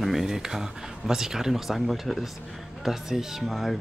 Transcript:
Im Edeka. Und was ich gerade noch sagen wollte, ist, dass ich mal